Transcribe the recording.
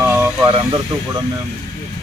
వారందరితో కూడా మేము.